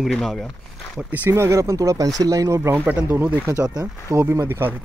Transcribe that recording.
में आ गया। और इसी में अगर अपन थोड़ा पेंसिल लाइन और ब्राउन पैटर्न दोनों देखना चाहते हैं तो वो भी मैं दिखा देता हूँ।